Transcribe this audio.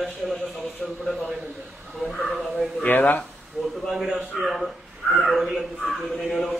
രാഷ്ട്രീയം എന്നൊക്കെ സമസ്ത ഉൾപ്പെടെ പറയുന്നുണ്ട്. അങ്ങനത്തെ ഭാഗമായിട്ട് ഏതാ? വോട്ട് ബാങ്ക് രാഷ്ട്രീയമാണ് ഇതിന് പുറകിലെന്ന് CPM.